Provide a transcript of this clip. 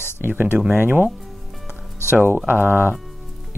You can do manual. So you